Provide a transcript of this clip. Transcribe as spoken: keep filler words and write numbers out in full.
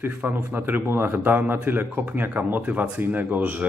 Tych fanów na trybunach, da na tyle kopniaka motywacyjnego, że